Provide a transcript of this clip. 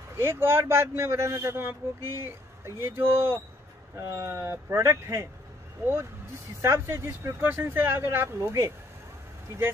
एक और बात मैं बताना चाहता हूँ आपको कि ये जो प्रोडक्ट हैं वो जिस हिसाब से, जिस प्रिकॉशन से अगर आप लोगे कि जैसे।